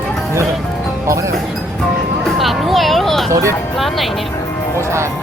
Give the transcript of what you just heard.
พอไหมเนี่ย สามถ้วยแล้วเธอ โซเดียม ร้านไหนเนี่ย โคชาน